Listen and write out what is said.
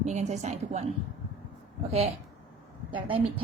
มีเงินใช้จ่ายทุกวัน โอเค อยากได้มิตร